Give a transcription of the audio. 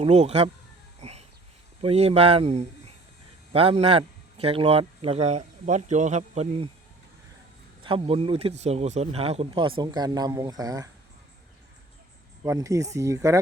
ลูกครับ ผู้ใหญ่บ้าน ป้าอำนาจแขกหลอดแล้วก็บอสโจครับเพิ่น ทำบุญอุทิศส่วนกุศลหาคุณพ่อสงกรารนามวงศา วันที่ 4 กร